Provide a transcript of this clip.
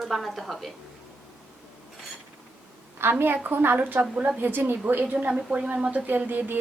বানাতে হবে। আমি এখন আলুর চপগুলো ভেজে নিব। এর জন্য আমি পরিমাণ মতো তেল দিয়ে।